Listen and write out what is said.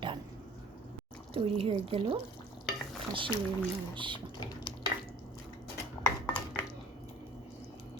ডান। তৈরি হয়ে গেল খাসির মাংস।